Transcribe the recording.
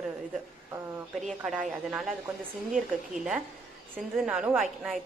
இது பெரிய கடாய், அதனால் அது கொஞ்சம் சிந்தி இருக்கு கீழே. சிந்துனாலும் நான்.